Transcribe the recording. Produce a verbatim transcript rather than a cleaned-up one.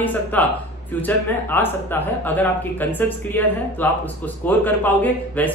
नहीं सकता, फ्यूचर में आ सकता है। अगर आपकी कंसेप्ट क्लियर है तो आप उसको स्कोर कर पाओगे। वैसे।